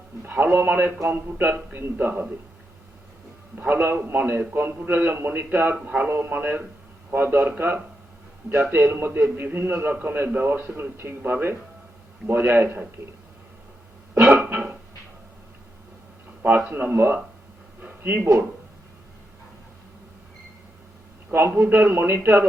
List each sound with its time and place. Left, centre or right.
0.2 s a man's voice: right
3.5 s a man's voice: right
8.9 s a man's voice: right
14.3 s music: right
16.4 s a man's voice: right
17.7 s a sound: right
21.6 s a man's voice: right